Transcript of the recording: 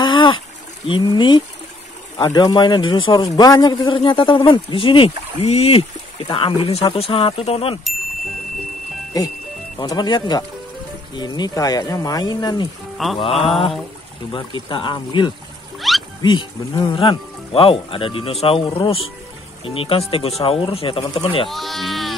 Ini ada mainan dinosaurus banyak itu ternyata teman-teman di sini. Wih, kita ambilin satu-satu teman-teman. Teman-teman lihat nggak? Ini kayaknya mainan nih. Wah, coba kita ambil. Wih, beneran. Wow, ada dinosaurus. Ini kan Stegosaurus ya teman-teman ya.